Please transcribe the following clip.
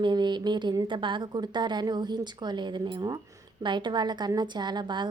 మీరు ఇంత బాగా కుడతారని ఊహించుకోలేదు మేము. బయట వాళ్ళకన్నా చాలా బాగా.